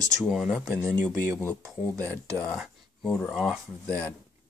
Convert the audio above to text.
Two on up, and then you'll be able to pull that motor off of that.